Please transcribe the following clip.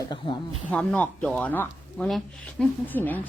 ก็หอม หอมนอกจอเนาะ มึงเนี่ย นี่สิแม่